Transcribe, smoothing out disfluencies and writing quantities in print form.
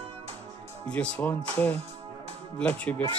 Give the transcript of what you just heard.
Gdzie słońce dla ciebie.